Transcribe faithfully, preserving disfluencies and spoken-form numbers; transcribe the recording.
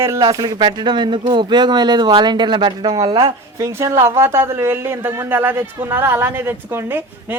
అసలు పెట్టడం ఎందుకు, ఉపయోగమే లేదు వాలంటీర్లు పెట్టడం వల్ల. పెన్షన్లు అవ్వాతాతలు వెళ్ళి ఇంతకుముందు ఎలా తెచ్చుకున్నారో అలానే తెచ్చుకోండి. నేను.